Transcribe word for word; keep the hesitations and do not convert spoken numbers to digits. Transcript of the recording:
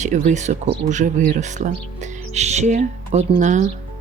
Високо уже виросла. Ще одна.